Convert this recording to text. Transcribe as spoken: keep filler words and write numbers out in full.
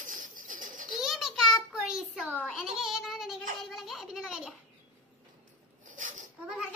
কি মেকআপ কৰিছ? এনেকে এই কণত এনেকে লগাই দিব লাগে, এইপিনে লগাই দিয়া। হ'ব, ভালকে।